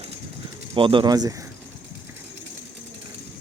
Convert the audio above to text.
По дорозі.